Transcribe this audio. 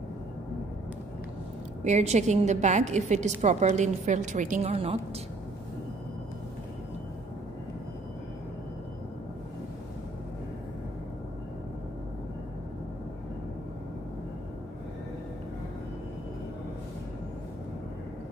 We are checking the bag if it is properly infiltrating or not.